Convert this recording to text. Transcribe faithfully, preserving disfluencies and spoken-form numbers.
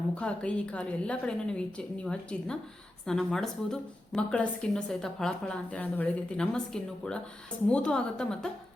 ಮುಖ, ಕೈ, ಕಾಲು ಎಲ್ಲ ಕಡೆನೂ ನೀವು ಇಚ್ಚೆ ನೀವು ಹಚ್ಚಿ ಇದನ್ನ ಸ್ನಾನ ಮಾಡಿಸ್ಬೋದು. ಮಕ್ಕಳ ಸ್ಕಿನ್ನು ಸಹಿತ ಫಳ ಫಳ ಅಂತ ಹೇಳೋದು ಹೊಳಿತೈತಿ. ನಮ್ಮ ಸ್ಕಿನ್ನು ಕೂಡ ಸ್ಮೂತು ಆಗುತ್ತೆ ಮತ್ತು.